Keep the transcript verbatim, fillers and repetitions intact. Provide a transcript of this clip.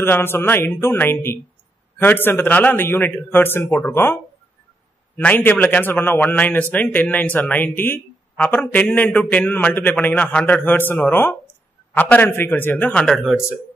கொடுத்துருக்காங்கன்னு சொன்னா into ninety ஹெர்ட்ஸ்ன்றதுனால அந்த யூனிட் ஹெர்ட்ஸ்ன்னு போட்டிருக்கோம். நைன் டேபிள் cancel பண்ணா one nine is nine, ten nines are ninety. அப்புறம் ten into ten multiply பண்ணீங்கன்னா ஹண்ட்ரட் ஹெர்ட்ஸ்னு வரும். அப்பரண்ட் ஃப்ரீக்வன்சி வந்து ஹண்ட்ரட் ஹெர்ட்ஸ்.